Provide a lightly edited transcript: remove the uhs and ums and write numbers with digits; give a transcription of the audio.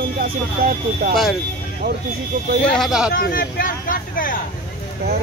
उनका सिर्फ पैर टूटा, पैर, और किसी को कोई हताहत नहीं है। पैर कट गया।